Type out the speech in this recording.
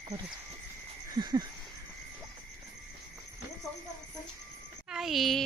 Hi.